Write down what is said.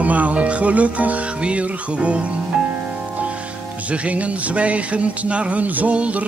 Allemaal gelukkig weer gewoon. Ze gingen zwijgend naar hun zolder.